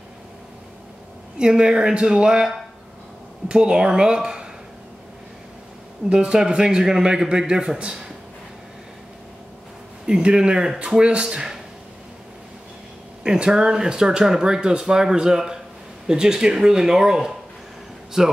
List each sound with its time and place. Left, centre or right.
1.4 s speech: centre
6.0 s speech: centre
10.0 s speech: centre
13.2 s speech: centre